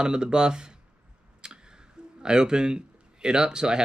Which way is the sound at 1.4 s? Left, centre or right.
Centre.